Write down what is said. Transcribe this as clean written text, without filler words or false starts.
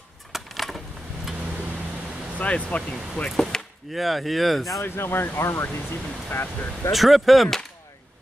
Sai is fucking quick. Yeah, he is. Now he's not wearing armor, he's even faster. Trip him!